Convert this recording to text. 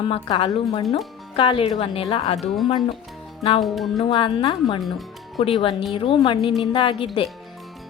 ನಮ್ಮ ಕಾಲು ಮಣ್ಣು, ಕಾಲಿಡುವ ನೆಲ ಅದೂ ಮಣ್ಣು. ನಾವು ಉಣ್ಣುವ ಅನ್ನ ಮಣ್ಣು, ಕುಡಿಯುವ ನೀರೂ ಮಣ್ಣಿನಿಂದ ಆಗಿದ್ದೇ.